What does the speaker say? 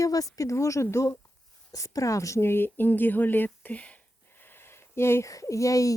Я вас підвожу до справжньої індіголетти. Я її.